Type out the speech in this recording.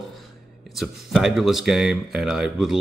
It's a fabulous game, and I would